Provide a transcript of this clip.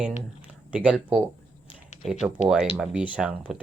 Tigal po. Ito po ay mabisang.